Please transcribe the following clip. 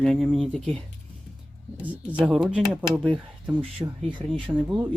Ляня мені такі загородження поробив, тому що їх раніше не було.